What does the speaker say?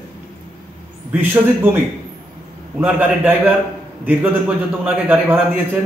বিশ্বজিৎ ভৌমিক উনার গাড়ির ড্রাইভার দীর্ঘদিন পর্যন্ত উনাকে গাড়ি ভাড়া দিয়েছেন।